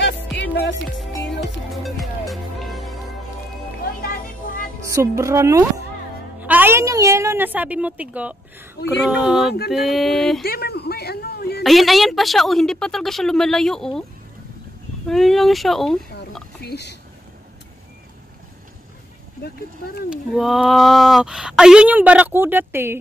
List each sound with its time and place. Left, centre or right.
0.4 s music: left
1.8 s music: centre
4.1 s music: left
4.8 s a woman's voice: centre
10.4 s speech: left
11.6 s speech: centre
15.0 s speech: centre
16.6 s speech: left
19.4 s speech: left
20.1 s speech: centre